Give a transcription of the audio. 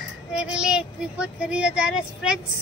मेरे लिए एक रिपोर्ट खरीदा जा रहा है फ्रेंड्स।